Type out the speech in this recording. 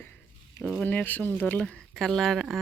তো অনেক সুন্দর কালার।